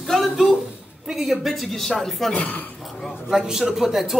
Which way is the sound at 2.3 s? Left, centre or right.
Left.